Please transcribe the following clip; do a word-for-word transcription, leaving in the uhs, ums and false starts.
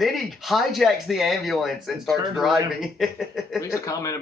Then he hijacks the ambulance and starts Turns driving it. Leaves a comment.